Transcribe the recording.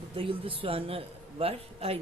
Burada yıldız soğanı var. Aynı.